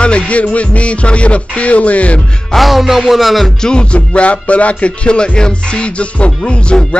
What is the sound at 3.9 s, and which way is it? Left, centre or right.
Music, left.